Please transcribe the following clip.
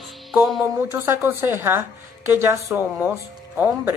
Como muchos aconsejan que ya somos hombres.